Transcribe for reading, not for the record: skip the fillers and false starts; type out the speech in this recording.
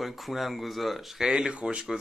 کونم گذاشت، خیلی خوش.